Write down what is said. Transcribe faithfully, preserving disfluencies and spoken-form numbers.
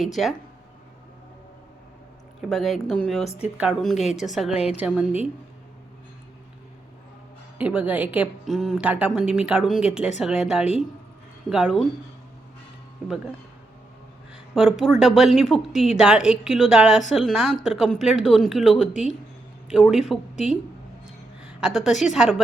घ्यायच्या. हे बघा, एकदम व्यवस्थित काढून घ्यायच्या सगळ्या याच्यामध्ये. हे बघा, एका ताटामध्ये मी काढून घेतल्या सगळ्या डाळी गाळून. हे बघा, भरपूर डबलनी फुगती ही डाळ. एक किलो डाळ असेल ना तर कंप्लीट दोन किलो होती, एवढी फुगती. आता तशीच हरभरा.